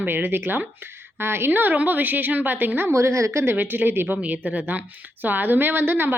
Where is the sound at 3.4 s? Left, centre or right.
Right.